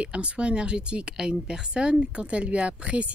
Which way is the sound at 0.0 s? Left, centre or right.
Right.